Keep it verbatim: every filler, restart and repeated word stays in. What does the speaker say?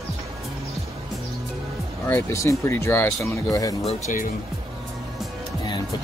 All right, they seem pretty dry, so I'm gonna go ahead and rotate them and put